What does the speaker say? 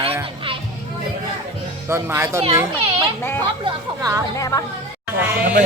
ต้นไม้ต้นนี้ เหมือนแม่ ครบเหลือของ เหมือนแม่ปะ